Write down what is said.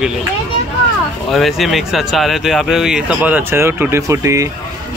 और वैसे मिक्स अचार है, तो यहाँ पे ये सब बहुत अच्छा है, टूटी फूटी।